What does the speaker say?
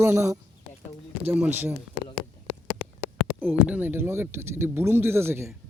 না জামাল সাহেব। ও এটা না, এটা লগেরটা, এটা বুলুম দিতেছে কে?